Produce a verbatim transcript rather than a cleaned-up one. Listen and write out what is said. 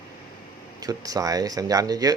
ชุดสายสัญญาณเยอะ